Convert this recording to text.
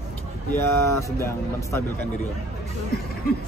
Ya sedang menstabilkan diri lah.